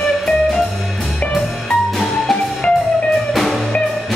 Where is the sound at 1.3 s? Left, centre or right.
Centre.